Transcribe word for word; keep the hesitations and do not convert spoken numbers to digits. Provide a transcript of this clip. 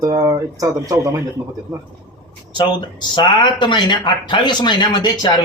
एक साधारण चौदा महिन्यातनं होतात ना? चौदा, सात महिन्या, अठ्ठावीस महिन्यामध्ये चार.